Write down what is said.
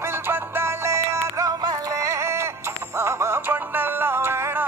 வந்தாலே. மாமா பொண்ணெல்லாம் வேணாம்.